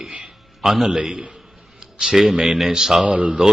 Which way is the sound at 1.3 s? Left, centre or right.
Right.